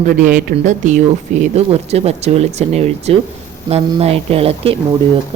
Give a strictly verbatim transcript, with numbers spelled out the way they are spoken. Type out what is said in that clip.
Ready ആയിട്ടുണ്ട്. തീ of ചെയ്തു. കുറച്ച് പച്ച വെളിച്ചെണ്ണ ഒഴിച്ചു. നന്നായിട്ട് ഇളക്കി മൂടി വെക്കാം.